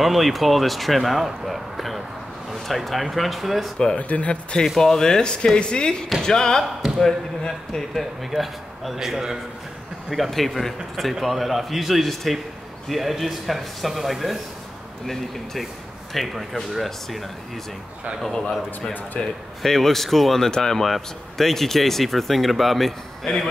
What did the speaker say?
Normally you pull this trim out, but we're kind of on a tight time crunch for this. But I didn't have to tape all this, Casey. Good job. But you didn't have to tape it. We got other stuff. We got paper to tape all that off. Usually you just tape the edges, kind of something like this, and then you can take paper and cover the rest so you're not using a whole lot of expensive tape. Hey, it looks cool on the time lapse. Thank you, Casey, for thinking about me. Anyway.